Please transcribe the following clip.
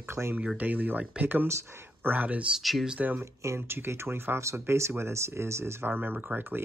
Claim your daily like pick'ems or how to choose them in 2K25. So basically what this is, is if I remember correctly,